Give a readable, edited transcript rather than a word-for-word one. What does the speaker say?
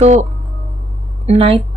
Itu night.